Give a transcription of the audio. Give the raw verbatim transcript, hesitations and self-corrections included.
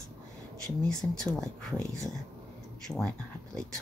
She missed him too like crazy. She went happily to.